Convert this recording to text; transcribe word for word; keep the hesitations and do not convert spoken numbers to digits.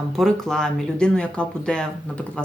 По рекламі, людину, яка буде, наприклад,